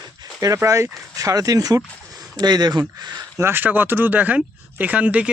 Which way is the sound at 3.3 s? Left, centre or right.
Right.